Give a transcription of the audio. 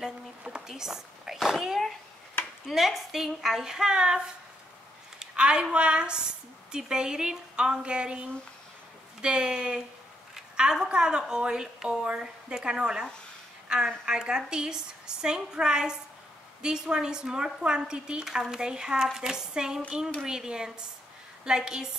Let me put this right here. Next thing I have, I was debating on getting the avocado oil or the canola, and I got this, same price. This one is more quantity and they have the same ingredients, like it's